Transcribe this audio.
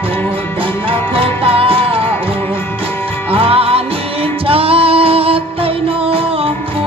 Tao ani chatay no.